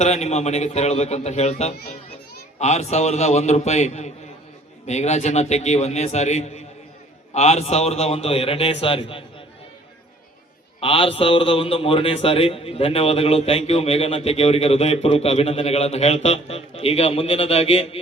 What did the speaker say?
ನಿಮ್ಮ ಮನೆಗೆ ತೆರಳಬೇಕಂತ ಹೇಳ್ತಾ 6001 ರೂಪಾಯಿ ಮೇಘರಾಜನ ತೆಗ್ಗಿ ಒಂದನೇ ಸಾರಿ, 6001 ಎರಡನೇ ಸಾರಿ, 6001 ಮೂರನೇ ಸಾರಿ. ಧನ್ಯವಾದಗಳು, thank you. ಮೇಘನ ತೆಗ್ಗಿ ಅವರಿಗೆ ಹೃದಯಪೂರ್ವಕ ಅಭಿನಂದನೆಗಳನ್ನು ಹೇಳ್ತಾ ಈಗ ಮುಂದಿನದಾಗಿ.